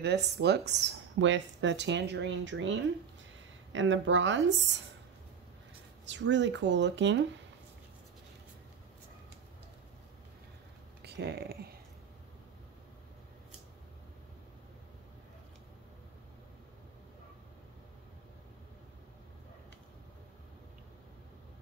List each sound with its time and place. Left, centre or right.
0.0 s speech: right
6.0 s speech: right
11.0 s speech: right